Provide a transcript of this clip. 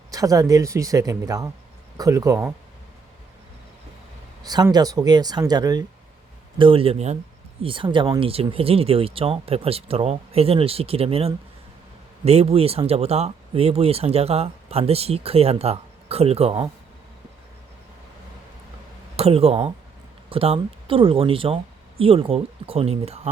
찾아낼 수 있어야 됩니다. 클거. 상자 속에 상자를 넣으려면 이 상자망이 지금 회전이 되어 있죠. 180도로 회전을 시키려면 내부의 상자보다 외부의 상자가 반드시 커야 한다. 클거. 클거. 그 다음 뚫을 곤이죠. 이월곤입니다.